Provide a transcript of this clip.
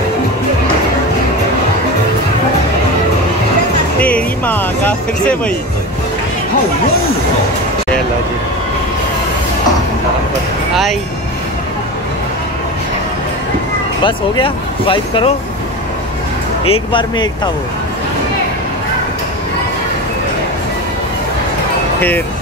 तेरी माँ का फिर से वही। चलो जी आई, बस हो गया, स्वाइप करो। एक बार में एक था वो। फिर।